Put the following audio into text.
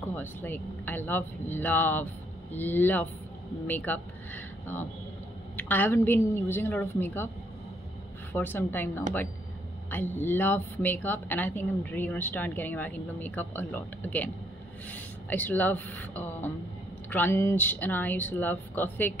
Course, like I love, love, love makeup. I haven't been using a lot of makeup for some time now, but I love makeup, and I think I'm really gonna start getting back into makeup a lot again. I used to love grunge and I used to love gothic.